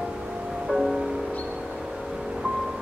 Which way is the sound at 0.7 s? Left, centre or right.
Centre.